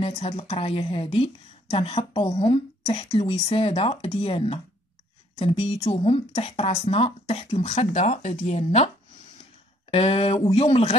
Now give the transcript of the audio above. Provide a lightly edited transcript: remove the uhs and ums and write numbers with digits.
هاد القراية هادي تنحطوهم تحت الوساده ديالنا، تنبيتوهم تحت راسنا، تحت المخدة ديالنا. ويوم الغد.